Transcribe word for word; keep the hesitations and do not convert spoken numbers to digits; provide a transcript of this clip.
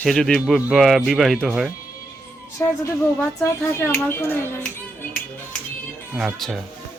সে যদি ব- বা- বিবাহিত হয়? সে যদি বউ বাচ্চাও থাকে, আমার কোনো এ নাই। আচ্ছা।